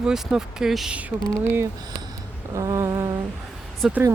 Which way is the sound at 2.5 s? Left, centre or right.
Right.